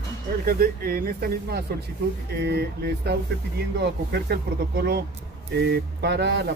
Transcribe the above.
Alcalde, en esta misma solicitud le está usted pidiendo acogerse al protocolo para la